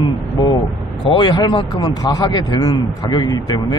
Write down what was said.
뭐 거의 할 만큼은 다 하게 되는 가격이기 때문에.